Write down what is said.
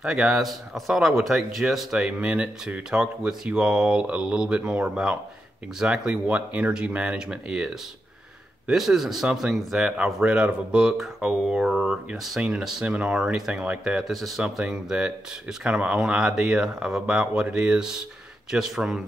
Hey guys, I thought I would take just a minute to talk with you all a little bit more about exactly what energy management is. This isn't something that I've read out of a book or seen in a seminar or anything like that. This is something that is kind of my own idea of about what it is, just from